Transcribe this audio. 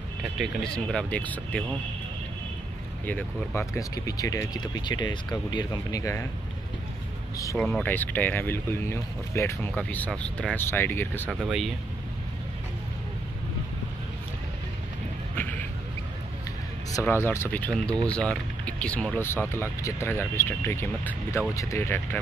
Tractor की condition वगैरह आप देख सकते हो। ये देखो, अगर बात करें इसके पीछे टायर की तो पीछे टायर इसका गुडियर कंपनी का है, 16 9 28 के टायर है, बिल्कुल न्यू। और प्लेटफॉर्म काफ़ी साफ़ सुथरा है, साइड गियर के साथ है भाई ये। स्वराज 855 2021 मॉडल, 7,75,000 रुपये इस ट्रैक्टर की कीमत, विदाउट छतरी ट्रैक्टर है।